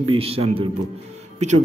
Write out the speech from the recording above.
bir işlemdir bu. Birçok